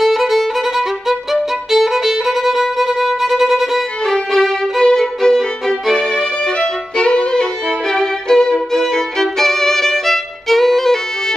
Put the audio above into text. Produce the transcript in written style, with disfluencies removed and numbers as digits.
(no speech)